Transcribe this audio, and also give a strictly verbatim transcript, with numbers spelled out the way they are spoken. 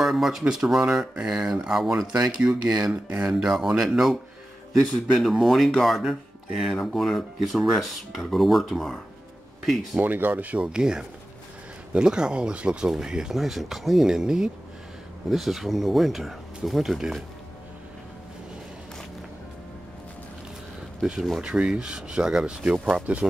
Very much, Mister Runner, and I want to thank you again. And uh, on that note, this has been the Morning Gardener, and I'm gonna get some rest. Gotta go to work tomorrow. Peace. Morning Gardener Show again. Now look how all this looks over here. It's nice and clean and neat. And this is from the winter. The winter did it. This is my trees. So I gotta still prop this one.